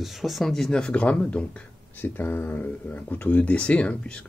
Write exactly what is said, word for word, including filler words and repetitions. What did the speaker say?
soixante-dix-neuf grammes, donc c'est un, un couteau E D C, hein, puisque